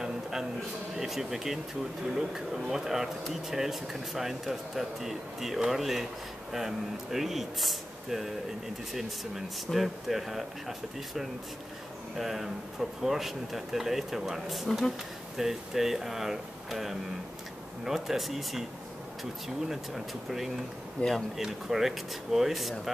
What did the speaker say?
And if you begin to look what are the details, you can find that the early reeds in these instruments, they have a different proportion than the later ones. They are not as easy to tune and to bring in a correct voice.